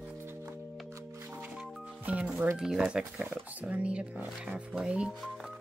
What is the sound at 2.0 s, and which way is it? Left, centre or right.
Speech, right.